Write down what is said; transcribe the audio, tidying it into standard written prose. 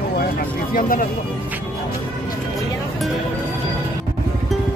इसी अंदर रख लो।